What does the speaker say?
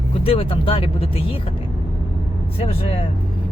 Куди ви там далі будете їхати, це вже.